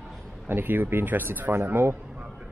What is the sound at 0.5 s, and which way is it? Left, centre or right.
Speech, right.